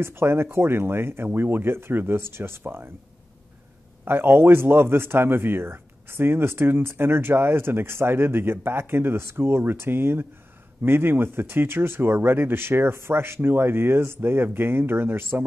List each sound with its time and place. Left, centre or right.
0.0 s a man's voice: right
4.0 s a man's voice: right